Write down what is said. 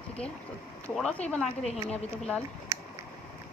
ठीक है, तो थोड़ा सा ही बना के देखेंगे अभी तो फ़िलहाल।